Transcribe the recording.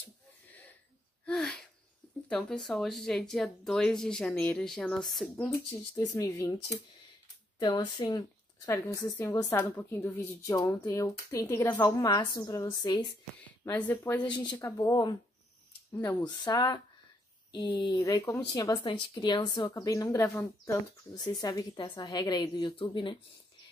Ai. Então, pessoal, hoje já é dia 2 de janeiro, já é nosso segundo dia de 2020. Então, assim, espero que vocês tenham gostado um pouquinho do vídeo de ontem. Eu tentei gravar o máximo pra vocês, mas depois a gente acabou indo almoçar. E daí, como tinha bastante criança, eu acabei não gravando tanto, porque vocês sabem que tem essa regra aí do YouTube, né?